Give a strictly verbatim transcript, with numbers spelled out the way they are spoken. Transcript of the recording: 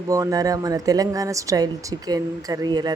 బాగున్నారా? మన Telangana style chicken curry ఎలా